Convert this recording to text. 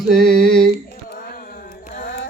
છે.